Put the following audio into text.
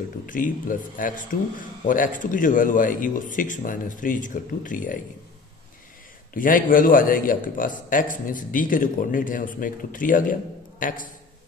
To 3 plus x2, और x2 की जो वैल्यू आएगी वो 6 minus 3 equal to 3 आएगी। तो यहाँ एक वैल्यू आ जाएगी आपके पास, x means D के जो कोऑर्डिनेट है उसमें एक तो 3 आ गया, x।